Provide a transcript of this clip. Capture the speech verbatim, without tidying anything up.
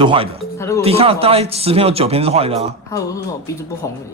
是坏的。他如果 D 卡大概十篇有九篇是坏的啊。他如果说什么鼻子不红。